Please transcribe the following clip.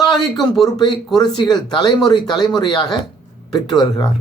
நிர்வகிக்கும் பொறுப்பை குரசிகள் தலைமுறை தலைமுறையாக பெற்று வருகிறார்கள்.